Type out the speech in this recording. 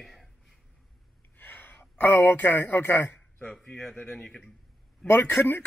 Oh, okay, okay. So if you had that in, you could. But it couldn't.